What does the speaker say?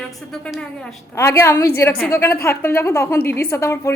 জেরক্সের দোকানে আগে আসতাম। আগে আমি জেরক্সের দোকানে থাকতাম যখন, তখন দিদির সাথে আমার।